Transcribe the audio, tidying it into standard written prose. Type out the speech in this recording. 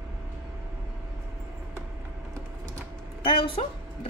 Para uso